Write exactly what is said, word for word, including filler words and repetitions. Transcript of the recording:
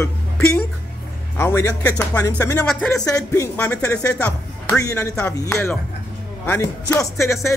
Pink. And when you catch up on him, say, me never tell you say it pink, man. Me tell you say it have green and it have yellow. And him just tell you say